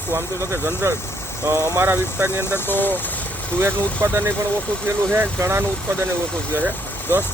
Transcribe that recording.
આમ તો કે જનરલ અમારા વિસ્તારની અંદર તો તુવેરનું ઉત્પાદન પણ ઓછું થયેલું છે, ચણાનું ઉત્પાદન ઓછું થયું છે. 10.